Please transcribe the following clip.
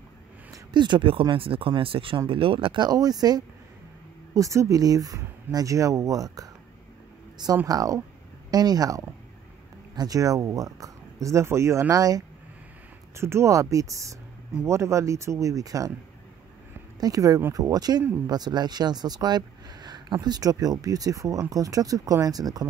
Please drop your comments in the comment section below. Like I always say, we still believe Nigeria will work. Somehow, anyhow, Nigeria will work. It's there for you and I to do our bits in whatever little way we can. Thank you very much for watching. Remember to like, share, and subscribe. And please drop your beautiful and constructive comments in the comment.